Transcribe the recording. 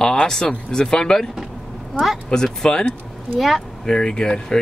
Awesome. Is it fun, bud? What? Was it fun? Yep. Very good. Very